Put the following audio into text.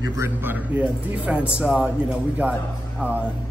Your bread and butter. Yeah, defense, we got